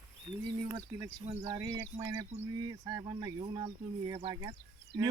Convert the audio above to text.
मी निवृत्ती लक्ष्मण जारे. एक महिन्यापूर्वी साहेबांना घेऊन आलतो मी या बागेत.